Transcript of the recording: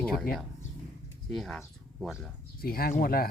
ชุดเนี้ย สี่ห้างวดแล้ว สี่ห้างวดแล้ว